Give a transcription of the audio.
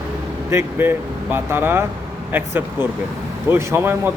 দেখবে বা তারা অ্যাকসেপ্ট করবে। ওই সময়ের মধ্যে।